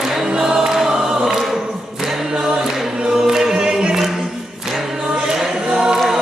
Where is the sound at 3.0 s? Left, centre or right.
Centre.